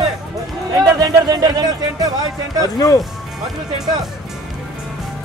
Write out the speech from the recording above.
Centre centre centre centre centre भाई centre. Majnu Majnu centre.